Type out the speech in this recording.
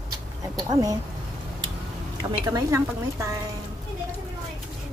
Kain po kami. Kamay-kamay lang pag may time.